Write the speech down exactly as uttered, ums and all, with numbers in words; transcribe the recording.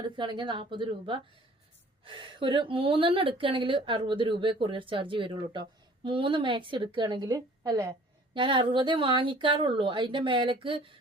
എടുക്കുകയാണെങ്കിൽ നാൽപ്പത് രൂപ. ഒരു മൂന്നെണ്ണം എടുക്കുകയാണെങ്കിൽ അറുപത് രൂപയെ കൊറിയർ ചാർജ് വരുള്ളൂ കേട്ടോ. മൂന്ന് മാക്സി എടുക്കുകയാണെങ്കിൽ, അല്ലേ? ഞാൻ അറുപതേ വാങ്ങിക്കാറുള്ളൂ. അതിന്റെ മേലേക്ക്.